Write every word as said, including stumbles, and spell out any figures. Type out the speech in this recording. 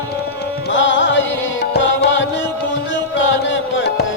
माई कवन गुण प्राणपत।